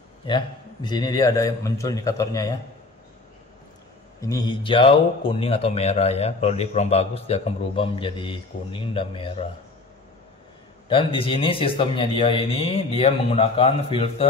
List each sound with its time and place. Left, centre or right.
0.8 s speech: centre
4.2 s speech: centre
10.9 s speech: centre